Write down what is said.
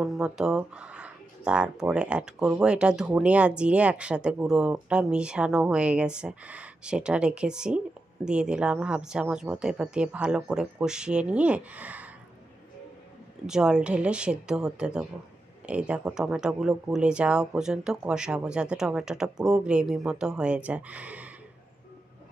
মতো। তারপরে অ্যাড করব এটা ধনে আর জিরে একসাথে গুঁড়োটা মিশানো হয়ে গেছে, সেটা রেখেছি, দিয়ে দিলাম হাফ চামচ মতো। এবার দিয়ে ভালো করে কষিয়ে নিয়ে জল ঢেলে সেদ্ধ হতে দেবো। এই দেখো টমেটোগুলো গলে যাওয়া পর্যন্ত কষাবো, যাতে টমেটোটা পুরো গ্রেভি মতো হয়ে যায়।